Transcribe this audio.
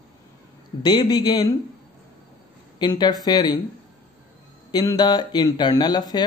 They began interfering in the internal affairs.